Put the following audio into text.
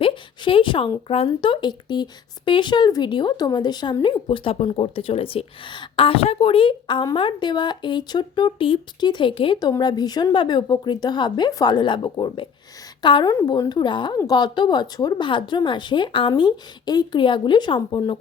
সেই সংক্রান্ত একটি স্পেশাল ভিডিও তোমাদের সামনে উপস্থাপন করতে চলেছি। আশা করি আমার দেওয়া এই ছোট্ট টিপসটি থেকে তোমরা ভীষণভাবে উপকৃত হবে, ফললাভও করবে। কারণ বন্ধুরা, গত বছর ভাদ্র মাসে আমি এই ক্রিয়াগুলি সম্পন্ন